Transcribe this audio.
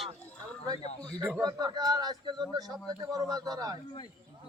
ভাইকে পুরস্কার দেওয়ার দরকার আজকের জন্য সবচেয়ে বড় মাছ ধরায়।